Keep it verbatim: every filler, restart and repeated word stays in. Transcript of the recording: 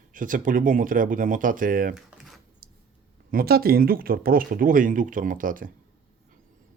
Що це по-любому треба буде мотати. Мотати індуктор, просто другий індуктор мотати.